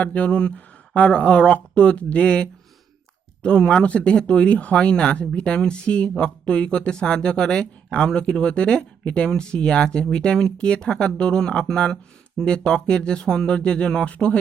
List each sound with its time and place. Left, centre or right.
0.0 s speech: left